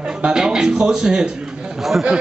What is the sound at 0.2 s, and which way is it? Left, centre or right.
Speech, centre.